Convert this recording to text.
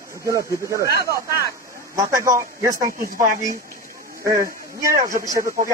Będzie lepiej, będzie lepiej. Brawo, tak. Dlatego jestem tu z wami, nie żeby się wypowiadać.